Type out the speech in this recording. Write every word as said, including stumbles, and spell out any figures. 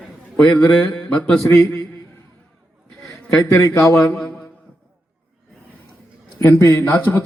உயர்திரு பத்மஸ்ரீ கைத்தறி காவலன் என்பி நாச்சிமுத்து.